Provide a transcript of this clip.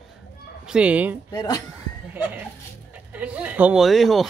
Sí. Pero. Como dijo.